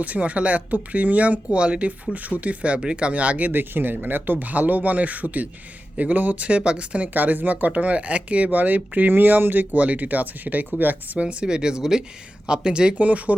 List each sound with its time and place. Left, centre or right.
0.0 s speech: right
2.1 s speech: right
3.5 s speech: right
7.1 s speech: right
8.4 s speech: right
9.7 s speech: right
11.2 s speech: right
11.4 s speech: centre
13.0 s speech: right